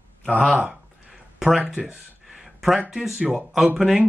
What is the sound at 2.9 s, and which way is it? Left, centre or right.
Speech, centre.